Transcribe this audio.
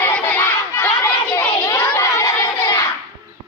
चला, कापडाची थैली घेऊन बाजाराला चला.